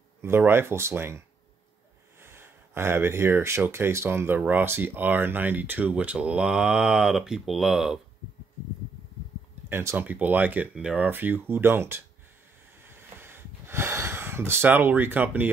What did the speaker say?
The rifle sling. I have it here showcased on the Rossi R92, which a lot of people love. And some people like it, and there are a few who don't. The Saddlery Company